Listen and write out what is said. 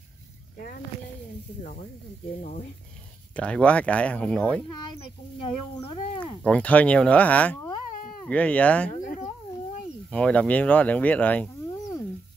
Cá nó lấy em xin lỗi, không chịu nổi. Cãi quá cãi ăn không nổi. Hai mày còn nhiều nữa đó. Còn thơ nhiều nữa hả? Ghê vậy. Thôi đầm viên đó đừng biết rồi. Ừ.